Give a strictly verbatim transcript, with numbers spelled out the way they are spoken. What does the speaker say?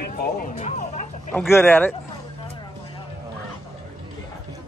Following me. I'm good at it.